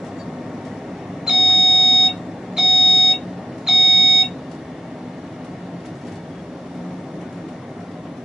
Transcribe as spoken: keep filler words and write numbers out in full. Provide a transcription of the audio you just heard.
(no speech)